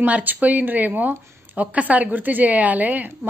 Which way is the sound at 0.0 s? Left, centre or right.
Right.